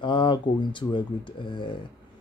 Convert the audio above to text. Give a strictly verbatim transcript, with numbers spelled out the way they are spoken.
Are going to work with uh,